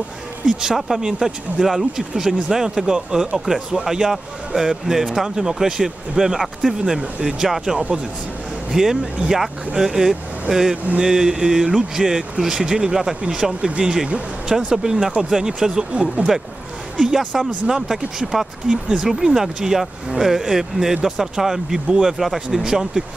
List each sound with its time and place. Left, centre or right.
0.5 s speech: centre
6.8 s speech: right
7.3 s speech: centre
8.7 s speech: centre
17.8 s speech: centre
18.7 s speech: right; by 22.6 s centre
22.6 s speech: centre